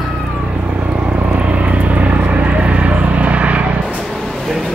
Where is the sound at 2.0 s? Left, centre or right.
Right.